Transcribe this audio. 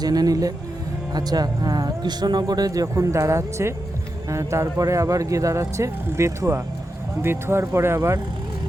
জেনে নিলে। আচ্ছা, কৃষ্ণনগরে যখন দাঁড়াচ্ছে, তারপরে আবার গিয়ে দাঁড়াচ্ছে বেথুয়া, বেথুয়ার পরে আবার।